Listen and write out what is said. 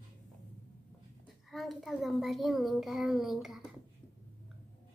Sekarang kita gambarin lingkaran-lingkaran.